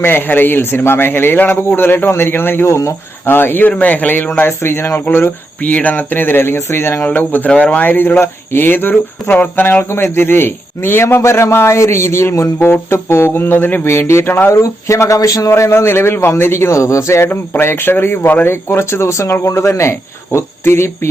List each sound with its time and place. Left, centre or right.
0.0 s speech: left
2.6 s speech: left
3.2 s speech: left
4.4 s speech: left
7.0 s speech: left
9.9 s speech: left
12.5 s speech: left
14.5 s a man's voice: left
17.2 s speech: left